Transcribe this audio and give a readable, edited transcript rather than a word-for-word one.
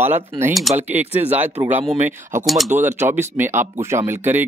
नहीं बल्कि एक से ज़ायद प्रोग्रामों में हुकूमत 2024 में आपको शामिल करेगी।